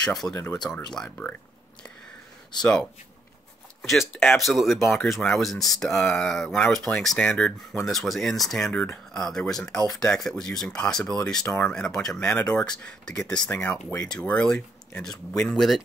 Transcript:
Shuffle it into its owner's library. So, just absolutely bonkers. When I was playing Standard, when this was in Standard, there was an elf deck that was using Possibility Storm and a bunch of mana dorks to get this thing out way too early and just win with it.